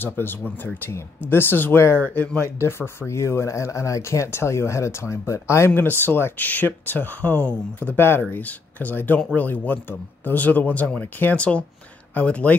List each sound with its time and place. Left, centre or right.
0.0 s speech: left
3.1 s speech: left
5.8 s speech: left
8.0 s speech: left
11.3 s speech: centre